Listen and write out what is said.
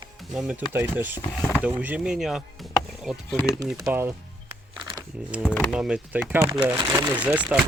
Mamy tutaj też do uziemienia odpowiedni pal. Mamy tutaj kable, mamy zestaw.